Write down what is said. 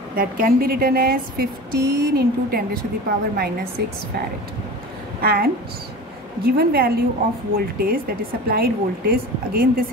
That can be written as 15 into 10 raised to the power minus 6 farad. And given value of voltage, that is supplied voltage, again this